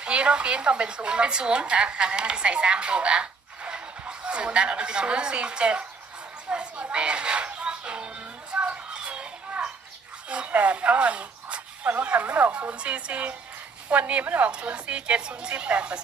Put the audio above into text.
ผีเนาะผีต้องเป็นศูนย์เนาะ เป็นศูนย์ค่ะค่ะถ้าจะใส่สามตัวกะ ซื้อตัดเอาด้วยพี่น้องเด้อ 047 48 048เอาอันวันว่าหันมันออก044วันนี้มันออก047 048